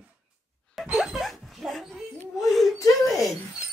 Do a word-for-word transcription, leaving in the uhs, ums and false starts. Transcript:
What are you doing?